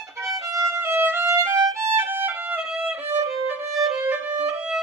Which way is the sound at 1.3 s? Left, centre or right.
Right.